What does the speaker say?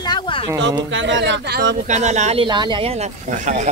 Y todos buscando a la Ali, la Ali allá. La...